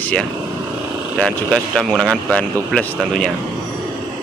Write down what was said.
Ya. Dan juga sudah menggunakan ban tubeless tentunya.